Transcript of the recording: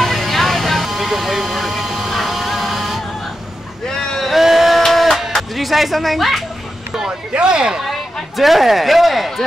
Make it way worse. Yeah. Did you say something? Do it! Do it! Do it! Do